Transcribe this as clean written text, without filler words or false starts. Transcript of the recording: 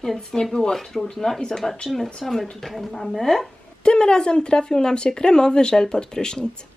Więc nie było trudno i zobaczymy, co my tutaj mamy. Tym razem trafił nam się kremowy żel pod prysznic.